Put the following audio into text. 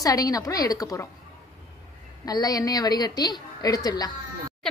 அடங்கின அப்புறம் எடுக்க போகிறோம். நல்லா எண்ணெயை வடிகட்டி எடுத்துடலாம்.